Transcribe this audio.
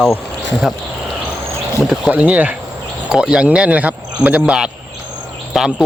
นะครับ มันจะเกาะอย่างนี้เลยเกาะอย่างแน่นนะครับ มันจะบาด ตามตัว